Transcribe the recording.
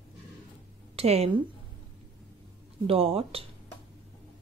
10 dot.